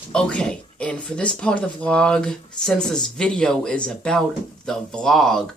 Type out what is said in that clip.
Okay, and for this part of the vlog, since this video is about the vlog,